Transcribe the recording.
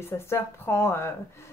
Sa sœur prend